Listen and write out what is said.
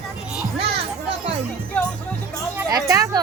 এটা।